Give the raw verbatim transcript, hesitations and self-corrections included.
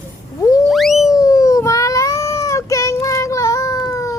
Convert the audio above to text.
วู้มาแล้วเก่งมากเล